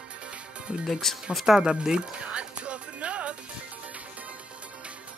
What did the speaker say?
Εντάξει, αυτά τα update.